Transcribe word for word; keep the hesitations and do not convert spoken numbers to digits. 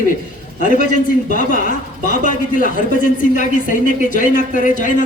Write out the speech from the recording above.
ಹರ್ಭಜನ್ ಸಿಂಗ್ ಬಾಬಾ ಬಾಬಾ ಆಗಿದ್ದಿಲ್ಲ, ಹರ್ಭಜನ್ ಸಿಂಗ್ ಆಗಿ ಸೈನ್ಯಕ್ಕೆ ಜಾಯಿನ್ ಆಗ್ತಾರೆ. ಜಾಯಿನ್.